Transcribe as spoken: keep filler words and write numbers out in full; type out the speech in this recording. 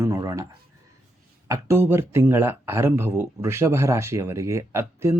ನೋಡೋಣ. ಅಕ್ಟೋಬರ್ ತಿಂಗಳ ಆರಂಭವು ವೃಷಭ ರಾಶಿಯವರಿಗೆ ಅತ್ಯಂತ.